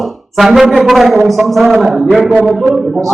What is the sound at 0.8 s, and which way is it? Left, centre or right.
A man's voice, centre.